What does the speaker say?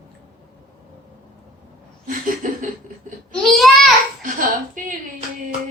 Yes. Aferin.